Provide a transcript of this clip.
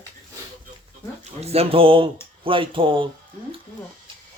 쌤통, 후라이통.